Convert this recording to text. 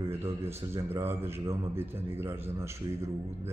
Je dobio Srđan Grabež, veoma bitan igrač za našu igru u